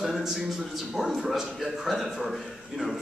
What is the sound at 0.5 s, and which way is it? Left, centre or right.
A man's voice, centre.